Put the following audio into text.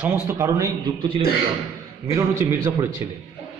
সমস্ত কারণেই যুক্ত ছিলেন মিলন। মিলন হচ্ছে মীরজাফরের ছেলে।